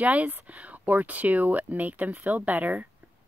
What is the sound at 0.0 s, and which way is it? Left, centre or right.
Speech, right.